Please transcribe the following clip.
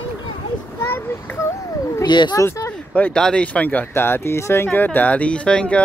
It's very cool. Yes, those, right, Daddy's finger, Daddy's finger, Daddy's finger.